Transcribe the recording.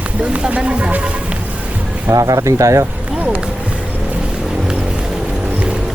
Doon pa banda. Makakarating tayo. Oo.